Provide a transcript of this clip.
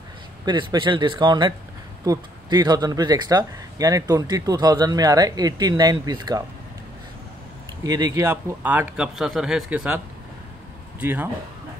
फिर special discount है 2-3 thousand rupees extra, यानी 22,000 में आ रहा है 89 पीस का। ये देखिए आपको 8 कप सासर है इसके साथ। जी हाँ।